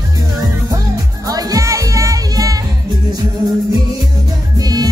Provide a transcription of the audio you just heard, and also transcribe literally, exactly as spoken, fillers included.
Oh yeah, yeah, yeah.